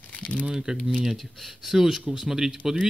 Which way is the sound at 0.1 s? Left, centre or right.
Left.